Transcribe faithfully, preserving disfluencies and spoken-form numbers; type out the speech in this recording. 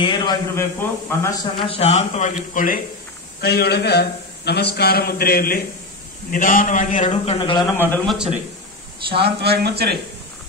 ನೇರವಾಗಿರ್ಬೇಕು. ಮನಸ್ಸನ್ನ ಶಾಂತವಾಗಿಟ್ಕೊಳ್ಳಿ. ಕೈಯೊಳಗ ನಮಸ್ಕಾರ ಮುದ್ರೆ ಇರ್ಲಿ. ನಿಧಾನವಾಗಿ ಎರಡೂ ಕಣ್ಣುಗಳನ್ನ ಮೊದಲು ಮುಚ್ಚರಿ, ಶಾಂತವಾಗಿ ಮುಚ್ಚರಿ.